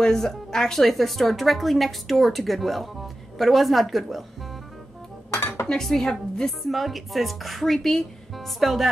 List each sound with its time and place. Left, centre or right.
0.0 s speech: centre
5.3 s dishes: left
5.7 s speech: centre